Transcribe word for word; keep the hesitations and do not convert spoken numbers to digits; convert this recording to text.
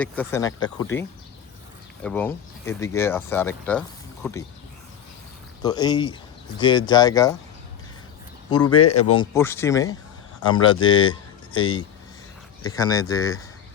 দেখতেছেন একটা খুঁটি এবং এদিকে আছে আরেকটা খুঁটি। তো এই যে জায়গা পূর্বে এবং পশ্চিমে আমরা যে এই এখানে যে।